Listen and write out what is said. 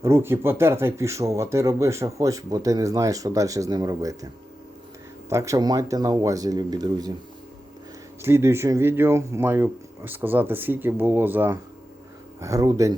Руки потер та й пішов, а ти роби, що хочеш, бо ти не знаєш, що далі з ним робити. Так що майте на увазі, любі друзі. В слідуючому відео маю сказати, скільки було за грудень.